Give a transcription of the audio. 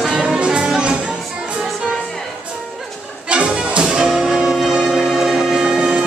(no speech)